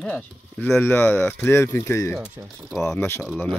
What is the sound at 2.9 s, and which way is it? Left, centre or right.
Speech, left.